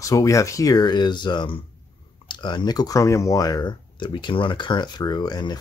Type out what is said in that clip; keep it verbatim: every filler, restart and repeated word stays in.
So what we have here is um, a nickel chromium wire that we can run a current through, and if